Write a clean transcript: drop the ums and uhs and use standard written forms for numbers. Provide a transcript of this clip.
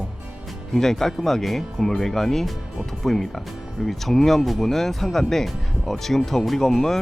굉장히 깔끔하게 건물 외관이 돋보입니다. 그리고 정면 부분은 상가인데 지금부터 우리 건물